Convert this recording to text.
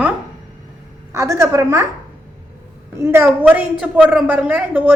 அதுக்கப்புறமா இந்த 1 இன்ச்சு போடுறோம் பாருங்கள், இந்த 1